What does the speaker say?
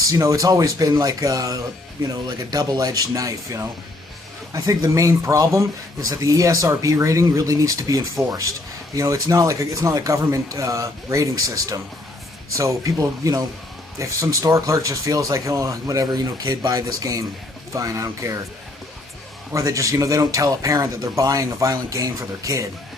You know, it's always been like a, you know, like a double-edged knife, you know. I think the main problem is that the ESRB rating really needs to be enforced. You know, it's not like a government rating system. So people, you know, if some store clerk just feels like, oh, whatever, you know, kid, buy this game, fine, I don't care. Or they just, you know, they don't tell a parent that they're buying a violent game for their kid.